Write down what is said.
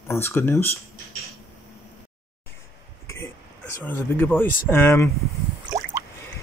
That's good news. Okay, that's one of the bigger boys.